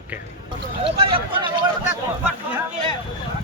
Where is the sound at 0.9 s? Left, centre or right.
Right.